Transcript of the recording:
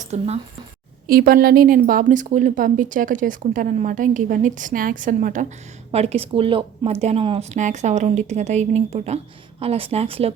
ఈ పనులన్నీ నేను బాబుని స్కూల్ పంపించాక చేసుకుంటానమాట. ఇంక ఇవన్నీ స్నాక్స్ అనమాట. వాడికి స్కూల్లో మధ్యాహ్నం స్నాక్స్ అవర్ ఉండిద్ది కదా ఈవినింగ్ పూట, అలా స్నాక్స్లో.